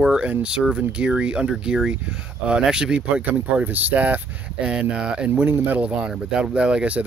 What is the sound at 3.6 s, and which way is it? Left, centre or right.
Speech, right.